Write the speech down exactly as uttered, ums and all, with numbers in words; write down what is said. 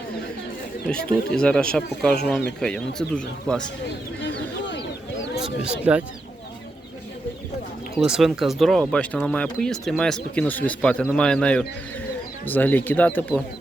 Ось тут, і зараз ще покажу вам, яка є. Ну, це дуже класно. Собі сплять. Коли свинка здорова, бачите, вона має поїсти і має спокійно собі спати. Не має нею взагалі кидати по.